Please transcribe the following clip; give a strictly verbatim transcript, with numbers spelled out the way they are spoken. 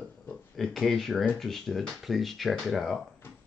In case you're interested, please check it out.